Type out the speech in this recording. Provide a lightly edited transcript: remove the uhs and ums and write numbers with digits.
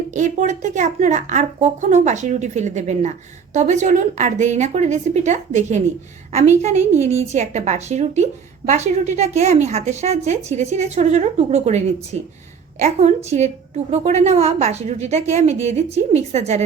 এরপরের থেকে আপনারা আর কখনো বাসি রুটি ফেলে দেবেন না। তবে চলুন আর দেরি না করে রেসিপিটা দেখে নিই। আমি এখানে নিয়ে নিয়েছি একটা বাসি রুটি। বাসি রুটিটাকে আমি হাতের সাহায্যে ছিঁড়ে ছিঁড়ে ছোটো ছোটো টুকরো করে নিচ্ছি। এখন ছিঁড়ে টুকরো করে নেওয়া বাসি রুটিটাকে আমি দিয়ে দিচ্ছি মিক্সার জারের।